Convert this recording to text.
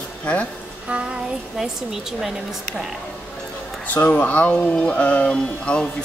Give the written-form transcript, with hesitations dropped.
Pear? Hi, nice to meet you. My name is Prae. So how have you